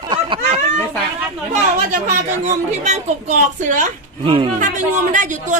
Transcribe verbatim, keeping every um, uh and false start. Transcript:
พ่อว่าจะพาไปงมที่บ้านกกอกเสือ ถ้าไปงมมันได้อยู่ตัว